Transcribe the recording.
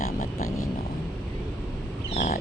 Salamat, Panginoon.